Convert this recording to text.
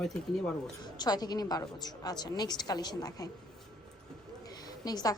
6 থেকে নিয়ে 12 বছর। 6 থেকে নিয়ে 12 বছর। আচ্ছা, নেক্সট কালেকশন দেখাই। নেক্সট।